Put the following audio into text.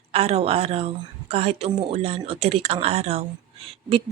Araw-araw, kahit umuulan o tirik ang araw,